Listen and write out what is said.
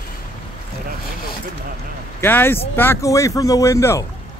Guys, back away from the window.